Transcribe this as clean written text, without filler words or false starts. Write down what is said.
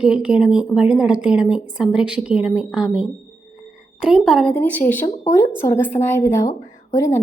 കേൾക്കണമേ, വഴി നടത്തേണമേ, സംരക്ഷിക്കണമേ. ആമേൻ. ഇത്രയും പറഞ്ഞതിന് ശേഷം ഒരു സ്വർഗസ്ഥനായ പിതാവും ഒരു